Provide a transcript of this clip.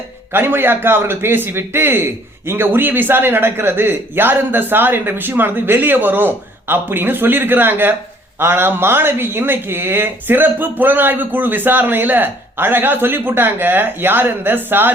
கனிமொழி அக்கா அவர்கள் பேசிவிட்டு இங்க உரிய விசாரணை நடக்கிறது, யார் இந்த சார் என்ற விஷயமானது வெளியே வரும் அப்படின்னு சொல்லியிருக்கிறாங்க. ஆனா மாணவி இன்னைக்கு சிறப்பு புலனாய்வு குழு விசாரணையில அழகா சொல்லி போட்டாங்க யார் இந்த சார்.